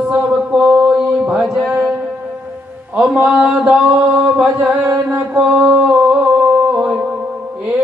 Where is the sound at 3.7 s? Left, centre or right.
Centre.